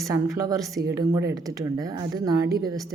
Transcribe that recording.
Sunflower സീഡും കൂടെ എടുത്തിട്ടുണ്ട്. അത് നാഡീവ്യവസ്ഥ.